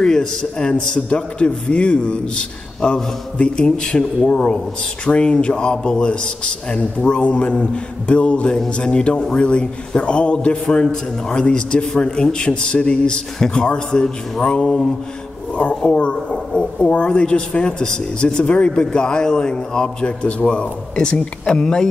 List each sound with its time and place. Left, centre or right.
0.0 s a man's voice: centre